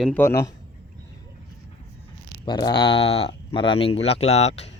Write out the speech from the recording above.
Yun po, no. Para maraming bulaklak.